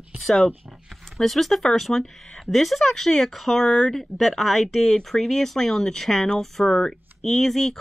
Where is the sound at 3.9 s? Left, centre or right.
Centre.